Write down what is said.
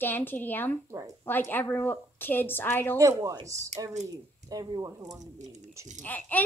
DanTDM. Right. Like every kid's idol. It was. Everyone who wanted to be a YouTuber. And